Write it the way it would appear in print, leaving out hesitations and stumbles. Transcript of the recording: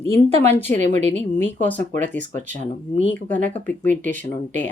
ఇంత మంచి రెమెడీని మీకోసం కూడా తీసుకొచ్చాను. మీకు గనక పిగ్మెంటేషన్ ఉంటే,